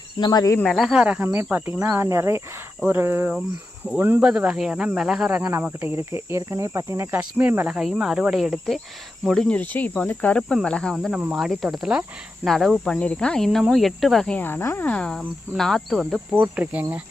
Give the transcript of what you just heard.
இந்த மாதிரி மிளகா ரகமே பார்த்திங்கன்னா நிறைய ஒரு 9 வகையான மிளகா ரகம் நம்மக்கிட்ட இருக்குது. ஏற்கனவே பார்த்திங்கன்னா காஷ்மீர் மிளகாயும் அறுவடை எடுத்து முடிஞ்சிருச்சு. இப்போ வந்து கருப்பு மிளகாய் வந்து நம்ம மாடி தோட்டத்தில் நடவு பண்ணியிருக்கேன். இன்னமும் 8 வகையான நாற்று வந்து போட்டிருக்கேங்க.